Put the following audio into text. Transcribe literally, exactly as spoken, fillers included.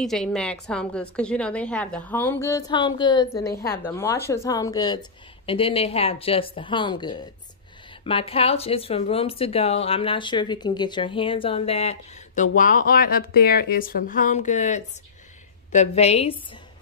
J Maxx Home Goods, because you know they have the Home Goods Home Goods, and they have the Marshalls Home Goods, and then they have just the Home Goods. My couch is from Rooms to Go. I'm not sure if you can get your hands on that. The wall art up there is from Home Goods. The vase